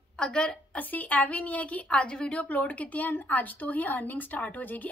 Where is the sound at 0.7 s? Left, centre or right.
Left.